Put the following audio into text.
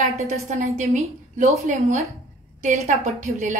लाटत असताना इथे मी लो फ्लेमवर तेल तापत ठेवलेलं.